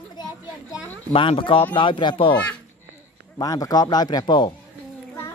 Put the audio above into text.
បានប្រកបដោយព្រះពរ បានប្រកបដោយព្រះពរ។